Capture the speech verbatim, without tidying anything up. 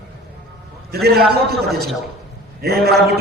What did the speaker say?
कधी रागवतो का त्याच्यावर? हे मला.